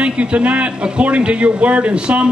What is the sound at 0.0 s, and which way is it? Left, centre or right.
A man's voice, right.